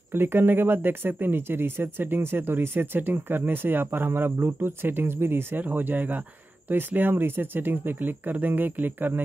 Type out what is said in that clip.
Click करने के बाद देख सकते हैं नीचे रीसेट सेटिंग्स है, तो रीसेट सेटिंग्स करने से यहाँ पर हमारा ब्लूटूथ सेटिंग्स भी रीसेट हो जाएगा। तो इसलिए हम रीसेट सेटिंग्स पे क्लिक कर देंगे। क्लिक करने